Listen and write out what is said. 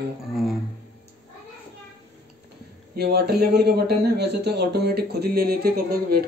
ये water level का button है, वैसे तो ऑटोमेटिक खुद ही ले लेते हैं कपड़ों को वेट।